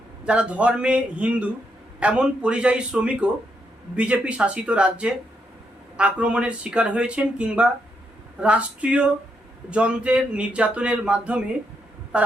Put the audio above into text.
যারা ধর্মে হিন্দু, এমন পরিযায়ী শ্রমিকও বিজেপি শাসিত রাজ্যে আক্রমণের শিকার হয়েছেন কিংবা রাষ্ট্রীয় যন্ত্রের নির্যাতনের মাধ্যমে তারা।